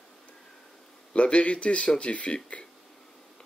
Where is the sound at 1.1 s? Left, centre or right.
Left.